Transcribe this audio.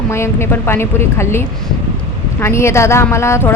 मयंकने पण पाणीपुरी खाल्ली आणि हे दादा आम्हाला थोडं.